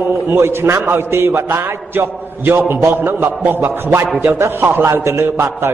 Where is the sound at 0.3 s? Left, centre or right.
Right.